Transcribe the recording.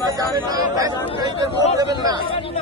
যাবেন না, ভোট দেবেন না।